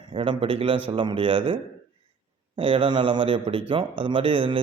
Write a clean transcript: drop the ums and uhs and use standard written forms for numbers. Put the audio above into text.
இடம் பிடிக்கலன்னு சொல்ல முடியாது. இடம் நல்ல மாதிரியே பிடிக்கும். அது மாதிரி.